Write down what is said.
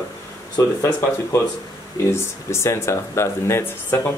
So the first part we cut is the center, that's the net. Second